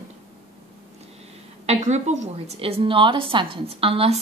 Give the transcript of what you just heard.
A group of words is not a sentence unless